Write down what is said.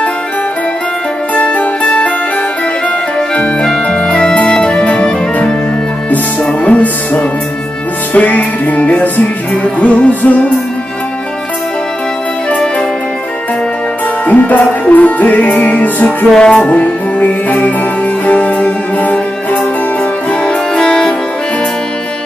The summer sun is fading as the year grows old, and darker days are drawing near.